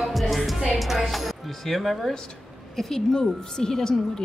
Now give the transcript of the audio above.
The same price. You see him, Everest? If he'd move, see, he doesn't.